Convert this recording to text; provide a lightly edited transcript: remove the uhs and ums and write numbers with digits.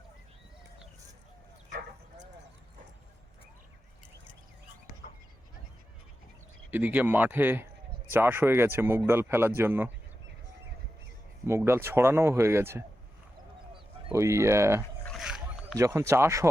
এদিকে মাঠে চাষ হয়ে গেছে মুগ ডাল ফেলার জন্য, মুগ ডাল ছড়ানোও হয়ে গেছে। ওই যখন চাষ হয়।